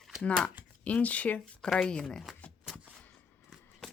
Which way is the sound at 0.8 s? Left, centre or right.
Left.